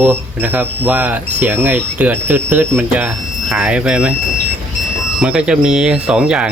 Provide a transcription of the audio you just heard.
นะครับว่าเสียงไอ้เตือนตืดๆมันจะหายไปไหม มันก็จะมีสองอย่าง